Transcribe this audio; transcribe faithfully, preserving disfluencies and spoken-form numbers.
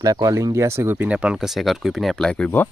Apply কৰা link দিয়া আছে, গৈ পিনে আপোনালোকে চেক আউট কৰি পিনে এপ্লাই কৰিব।